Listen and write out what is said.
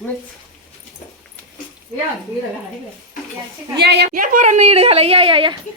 या या या पोरांना इड घाला, या या या.